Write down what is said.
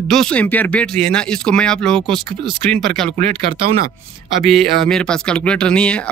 200 ampere battery है ना, इसको मैं आप लोगों को स्क्रीन पर कैलकुलेट करता हूँ ना, अभी मेरे पास कैलकुलेटर नहीं है।